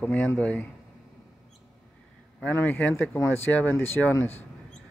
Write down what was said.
Comiendo ahí. Bueno, mi gente, como decía, bendiciones.